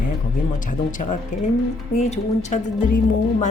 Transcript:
거기 뭐 자동차가 굉장히 좋은 차들이 뭐.